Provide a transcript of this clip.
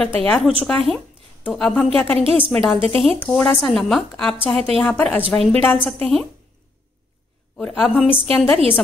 तैयार हो चुका है। तो अब हम क्या करेंगे, इसमें डाल देते हैं थोड़ा सा नमक। आप चाहे तो यहाँ पर अजवाइन भी डाल सकते हैं। और अब हम इसके अंदर ये।